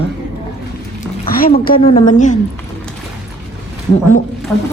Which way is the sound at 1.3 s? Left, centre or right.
Left.